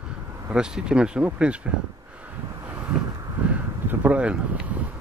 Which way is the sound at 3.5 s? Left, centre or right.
Right.